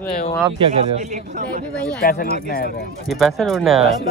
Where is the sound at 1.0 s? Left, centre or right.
Right.